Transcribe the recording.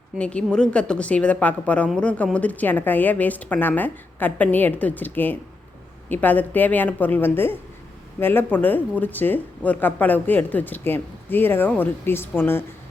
இன்றைக்கி முருங்கைக்காய் தொக்கு செய்வதை பார்க்க போகிறோம். முருங்கைக்காய் முதிர்ச்சியான காயை வேஸ்ட் பண்ணாமல் கட் பண்ணி எடுத்து வச்சுருக்கேன். இப்போ அதுக்கு தேவையான பொருள் வந்து வெள்ளைப்பூண்டு உரித்து ஒரு கப் அளவுக்கு எடுத்து வச்சுருக்கேன். ஜீரகம் ஒரு டீஸ்பூனு.